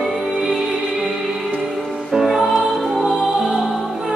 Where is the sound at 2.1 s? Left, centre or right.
Centre.